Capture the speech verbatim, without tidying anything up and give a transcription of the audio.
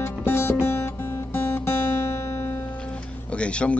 Okay, so I'm